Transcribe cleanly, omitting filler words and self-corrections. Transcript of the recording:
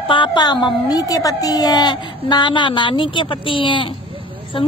Papa mummy के पति हैं, नाना नानी के पति हैं।